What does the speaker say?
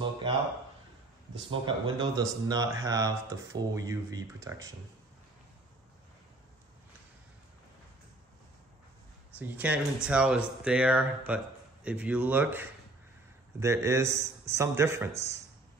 Smokeout. The Smokeout window does not have the full UV protection. So you can't even tell it's there, but if you look, there is some difference.